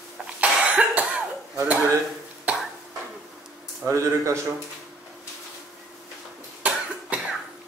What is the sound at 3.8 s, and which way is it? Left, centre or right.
Speech, right.